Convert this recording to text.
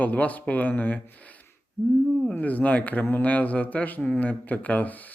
2,5. Ну, не знаю, Кремонезе теж не така.